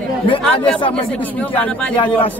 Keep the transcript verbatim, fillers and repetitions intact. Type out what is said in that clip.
Men ane sa mwen gen plis moun ki ane.